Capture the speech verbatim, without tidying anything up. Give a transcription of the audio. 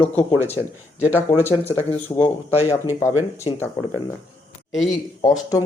লক্ষ্য করেছেন, যেটা করেছেন সেটা কিন্তু শুভতাই আপনি পাবেন, চিন্তা করবেন না। এই অষ্টম।